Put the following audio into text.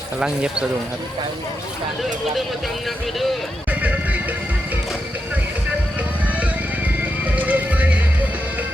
กำลังเย็บสะดุ้งครับ